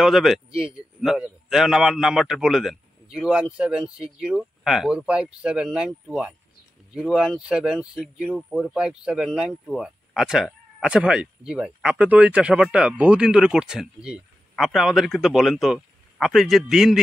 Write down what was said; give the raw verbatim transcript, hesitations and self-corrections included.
দেওয়া যাবে? জি জি, দেওয়া যাবে। নাম্বার নাম্বারটা বলে দেন। Zero one seven six zero হ্যাঁ। four five seven nine two one, zero one seven six zero four five seven nine two one. আচ্ছা আচ্ছা ভাই। জি ভাই। আপনি তো এই চাষাবাদটা বহুদিন ধরে করছেন। জি। আপনি আমাদেরকে তো বলেন তো, আপনি যে দিন।